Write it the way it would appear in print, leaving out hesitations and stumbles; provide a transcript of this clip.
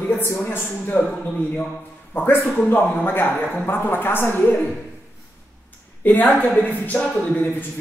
Obbligazioni assunte dal condominio. Ma questo condomino magari ha comprato la casa ieri e neanche ha beneficiato dei benefici.